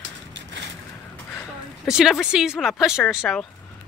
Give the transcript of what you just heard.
But she never sees when I push her, so.